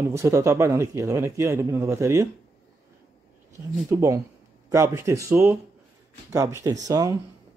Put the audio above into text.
Onde você está trabalhando aqui, tá vendo aqui, ó, iluminando a bateria? É muito bom. Cabo extensor, cabo extensão.